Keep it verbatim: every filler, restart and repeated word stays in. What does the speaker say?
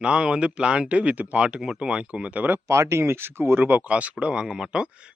நாங்கள் வந்து plant with பாட்டுக்கு மட்டும் வாங்கிக்குவோமே தவிர பாட்டிங் மிக்ஸுக்கு ஒரு ரூபா காசு கூட வாங்க மாட்டோம்.